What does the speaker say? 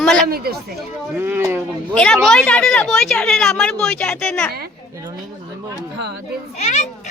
এরা বই ছাড়ে না, বই ছাড়ে না, আমার বই ছাড়ে না।